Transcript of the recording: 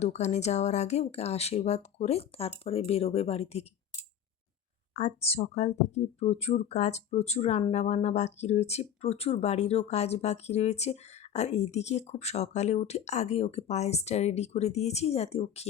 দোকানে যাওয়ার আগে ওকে আশীর্বাদ করে তারপরে বেরোবে বাড়ি থেকে। আজ সকাল থেকে প্রচুর কাজ, প্রচুর রান্নাবান্না বাকি রয়েছে, প্রচুর বাড়িরও কাজ বাকি রয়েছে। আর এইদিকে খুব সকালে উঠে আগে ওকে পায়েসটা রেডি করে দিয়েছি যাতে ও খেয়ে।